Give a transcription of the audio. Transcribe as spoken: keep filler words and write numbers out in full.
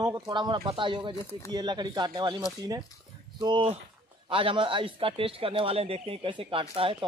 लोगों को थोड़ा मोड़ा पता ही होगा, जैसे कि ये लकड़ी काटने वाली मशीन है। तो आज हम इसका टेस्ट करने वाले हैं, देखते हैं कैसे काटता है। तो।